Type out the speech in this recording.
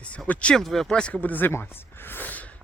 От чим твоя пасіка буде займатися?